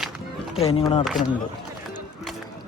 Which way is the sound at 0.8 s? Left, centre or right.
Centre.